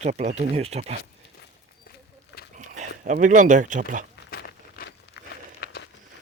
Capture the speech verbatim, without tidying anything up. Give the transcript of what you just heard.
Czapla, to nie jest czapla. A wygląda jak czapla.